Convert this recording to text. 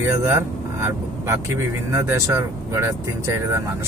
2000, আর বাকি বিভিন্ন দেশর গড়ে 3-4 হাজার মানুষ।